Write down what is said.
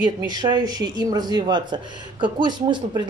Мешающий им развиваться. Какой смысл?